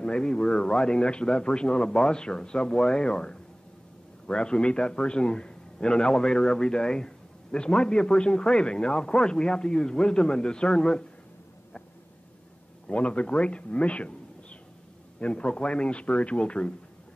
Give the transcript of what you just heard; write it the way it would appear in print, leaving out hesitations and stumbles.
Maybe we're riding next to that person on a bus or a subway, or perhaps we meet that person in an elevator every day. This might be a person craving. Now, of course, we have to use wisdom and discernment. One of the great missions in proclaiming spiritual truth.